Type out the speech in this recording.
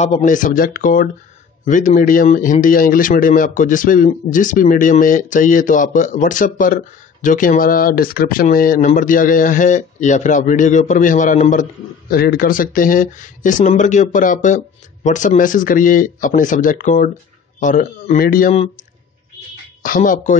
आप अपने subject code with medium Hindi या इंग्लिश मीडियम में आपको जिस भी मीडियम में चाहिए तो आप व्हाट्सएप पर, जो कि हमारा डिस्क्रिप्शन में नंबर दिया गया है, या फिर आप वीडियो के ऊपर भी हमारा नंबर रीड कर सकते हैं। इस नंबर के ऊपर आप व्हाट्सएप मैसेज करिए अपने सब्जेक्ट कोड और मीडियम, हम आपको।